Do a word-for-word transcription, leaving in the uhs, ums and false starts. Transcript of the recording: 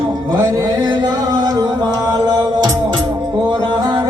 ભરેલા રૂમાલવો કોરા.